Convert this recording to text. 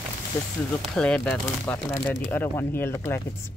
This is a clear beveled bottle, and then the other one here look like it's